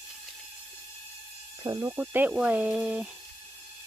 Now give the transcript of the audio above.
Thử lúc quốc tế quay.